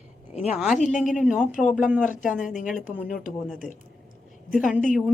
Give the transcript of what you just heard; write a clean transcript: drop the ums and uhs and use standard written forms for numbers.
ഇനി ആരില്ലെങ്കിലും no problem എന്ന് പറഞ്ഞിട്ടാണ് നിങ്ങളിപ്പോൾ മുന്നോട്ട് പോകുന്നത്. ഇത് കണ്ട്.